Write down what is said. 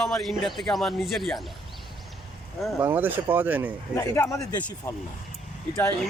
আমার ইন্ডিয়া থেকে আমার নিজেরই আনা। বাংলাদেশে পাওয়া যায়নি? না, এটা আমাদের দেশি ফল না, এটা।